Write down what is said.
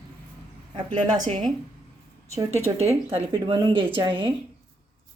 आपल्याला असे छोटे छोटे थालीपीठ बनवून घ्यायचे आहे.